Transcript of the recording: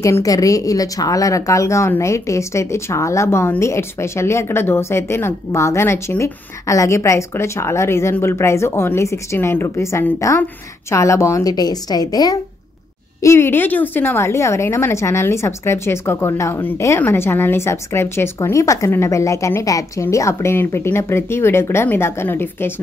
Chicken curry ఇలా చాలా రకాలుగా ఉన్నాయి. టేస్ట్ అయితే చాలా బాగుంది. ఎస్పెషల్లీ అక్కడ దోశ అయితే నాకు బాగా నచ్చింది. అలాగే ప్రైస్ కూడా చాలా reasonable price, only 69 rupees అంట. చాలా బాగుంది టేస్ట్ అయితే. ఈ వీడియో చూస్తున్న వాళ్ళు ఎవరైనా మన ఛానల్ని సబ్స్క్రైబ్ చేసుకోకుండా ఉంటే మన ఛానల్ని సబ్స్క్రైబ్ చేసుకొని పక్కనున్న బెల్ ఐకాన్ని ట్యాప్ చేయండి. అప్పుడే నేను పెట్టిన ప్రతి వీడియో కూడా మీ దాకా నోటిఫికేషన్.